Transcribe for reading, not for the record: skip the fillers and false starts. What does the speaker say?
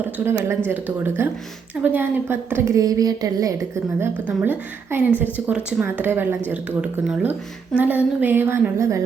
കുറച്ചുകൂടെ വെള്ളം ചേർത്ത് കൊടുക്കുക. അപ്പോൾ ഞാനിപ്പോൾ അത്ര ഗ്രേവിയായിട്ടല്ല എടുക്കുന്നത്. അപ്പോൾ നമ്മൾ അതിനനുസരിച്ച് കുറച്ച് മാത്രമേ വെള്ളം ചേർത്ത് കൊടുക്കുന്നുള്ളൂ. എന്നാലതൊന്ന് വേവാനുള്ള വെള്ളം.